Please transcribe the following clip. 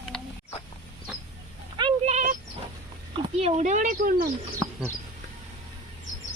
आणले. किती एवढे एवढे करून.